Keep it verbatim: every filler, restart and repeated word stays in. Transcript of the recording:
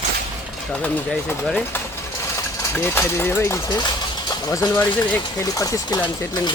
તો હવે અમે જાય છે ઘરે. બે થેલી લેવાઈ ગઈ છે, વજનવાળી છે ને. એક થેલી પચીસ કિલાની છે એટલે.